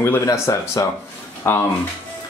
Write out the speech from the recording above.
We live in SF, so.